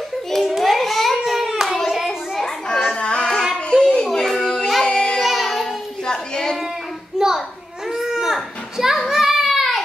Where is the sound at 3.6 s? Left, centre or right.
Left.